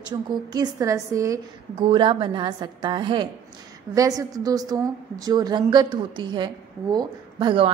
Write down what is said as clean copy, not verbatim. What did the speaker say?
बच्चों को किस तरह से गोरा बना सकता है। वैसे तो दोस्तों जो रंगत होती है वो भगवान।